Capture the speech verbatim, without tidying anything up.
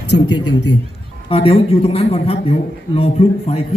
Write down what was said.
សូមជើញចឹងទេ อ่าเดี๋ยวอยู่ตรงนั้นก่อนครับ เดี๋ยวรอพลุไฟขึ้น.